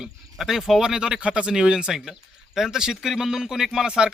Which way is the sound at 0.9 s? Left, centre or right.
Centre.